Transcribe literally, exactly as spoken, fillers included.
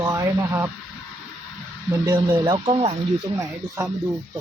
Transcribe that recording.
ร้อยนะครับ เหมือนเดิมเลยแล้วกล้องหลังอยู่ตรงไหนลูกค้ามาดูตรง